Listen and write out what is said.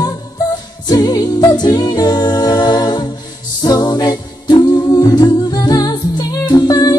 私たちのソネット。